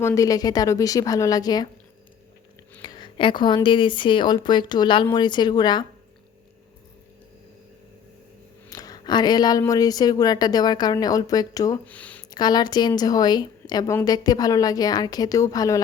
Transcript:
দিলে খেতে আরও বেশি ভালো লাগে। এখন দিয়ে দিচ্ছি অল্প একটু লাল মরিচের গুঁড়া। আর এই লাল মরিচের গুঁড়াটা দেওয়ার কারণে অল্প একটু কালার চেঞ্জ হয় এবং দেখতে ভালো লাগে আর খেতেও ভালো লাগে।